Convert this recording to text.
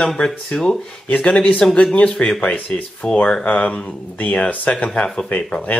Number two is going to be some good news for you, Pisces, for the second half of April.